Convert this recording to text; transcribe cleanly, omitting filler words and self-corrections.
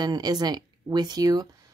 Isn't with you.